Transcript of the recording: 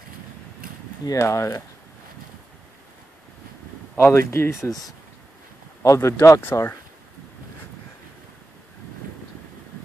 Yeah, all the geese, all the ducks are.